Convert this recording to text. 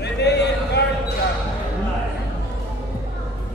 Rene and Carl.